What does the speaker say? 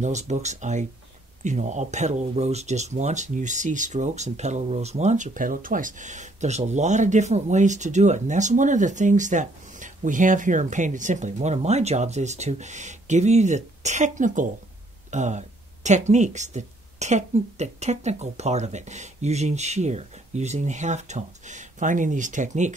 Those books, I'll petal a rose just once, and you see strokes and petal a rose once or petal twice. There's a lot of different ways to do it, and that's one of the things that we have here in Paint It Simply. One of my jobs is to give you the technical techniques, the technical part of it, using sheer, using halftones, finding these techniques.